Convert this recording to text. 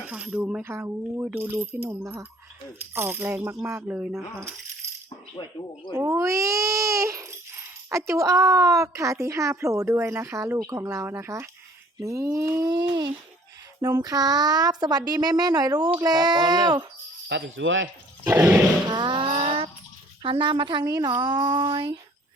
ค่ะดูไหมคะอู้ยดูรูพี่หนุ่มนะคะ ออกแรงมากๆเลยนะคะ อุ้ยอาจูออกค่ะที่ห้าโผล่ด้วยนะคะ ลูกของเรานะคะ นี่หนุ่มครับ สวัสดีแม่ๆหน่อยลูกเร็ว ครับสวย ครับหันหน้ามาทางนี้หน่อย